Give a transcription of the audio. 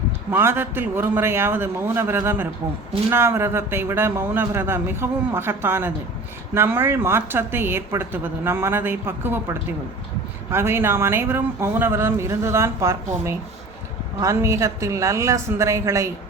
மாதத்தில் ஒரு முறையாவது மௌன விரதம் இருப்போம். உண்ணாவிரதத்தை விட மௌன விரதம் மிகவும் மகத்தானது. நம்மள் மாற்றத்தை ஏற்படுத்துவது, நம் மனதை பக்குவப்படுத்துவது. ஆகவே நாம் அனைவரும் மௌன விரதம் இருந்துதான் பார்ப்போமே. ஆன்மீகத்தில் நல்ல சிந்தனைகளை.